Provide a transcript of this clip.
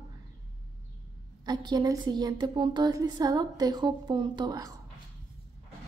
Aquí en el siguiente punto deslizado tejo punto bajo.